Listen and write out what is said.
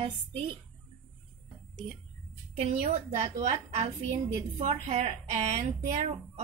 Hesti knew that what Alvin did for her and there.